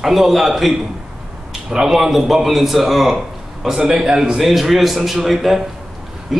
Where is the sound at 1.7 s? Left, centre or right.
Centre.